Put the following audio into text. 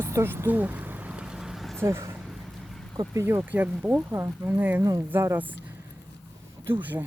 Просто жду цих копійок як Бога. Вони, ну, зараз дуже.